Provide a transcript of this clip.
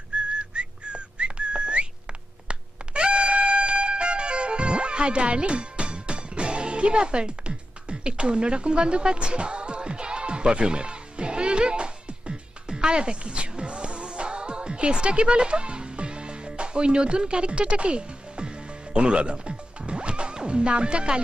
Hi darling, কি ব্যাপার, একটু অন্যরকম গন্ধ পাচ্ছি? পারফিউমের। আলাদা কিছু। কেসটা কি বলো তো? ওই নতুন ক্যারেক্টারটা কে? অনুরাধা। নামটা কালী।